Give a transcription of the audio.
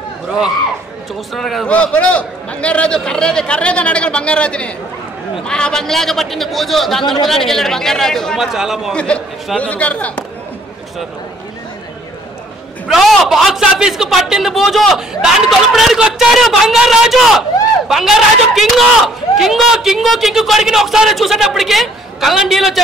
Bro చూస్తున్నారు కదా bro, Bangarraju కర్రేది కర్రేది అని అడగను బంగారాజుని. మా బంగ్లాకి పట్టింది పూజ, దాని తొలపడానికి వెళ్ళాడు బంగారాజు. చాలా బాగుంది. Bro box office కు పట్టింది బూజు, దాన్ని తొలపడానికి వచ్చాడు Bangarraju. Bangarraju king king king king కొడుకుని ఒకసారి చూసేటప్పటికి కళ్ళ నీళ్ళు.